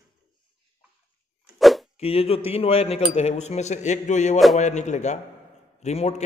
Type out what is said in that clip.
कि ये जो तीन वायर निकलते हैं उसमें से एक जो ये वाला वायर निकलेगा रिमोट के।